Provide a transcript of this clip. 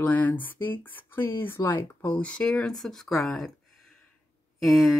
Land Speaks. Please like, post, share, and subscribe. And